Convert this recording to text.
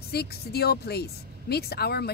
SeqStudio, please. Mix our